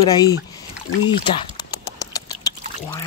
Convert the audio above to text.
Đây. Ui chà. Wow.